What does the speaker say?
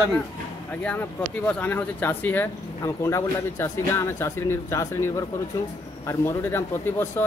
ଆଜ୍ଞା, ଆମେ ପ୍ରତିବର୍ଷ, ଆମେ ହେଉଛି ଚାଷୀ ହେ, ଆମ କୁଣ୍ଡାବୁଲ୍ଲା ବି ଚାଷୀ ଗାଁ, ଆମେ ଚାଷରେ ନିର୍ଭର କରୁଛୁ। ଆର୍ ମରୁଡ଼ିରେ ଆମେ ପ୍ରତିବର୍ଷ।